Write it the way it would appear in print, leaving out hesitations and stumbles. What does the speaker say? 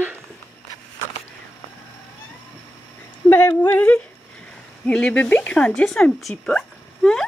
Ben oui! Les bébés grandissent un petit peu. Hein?